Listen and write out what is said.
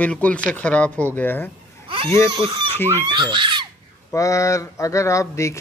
बिल्कुल से ख़राब हो गया है। ये कुछ ठीक है, पर अगर आप देखें।